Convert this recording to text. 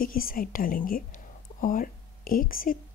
की साइड डालेंगे और 1 से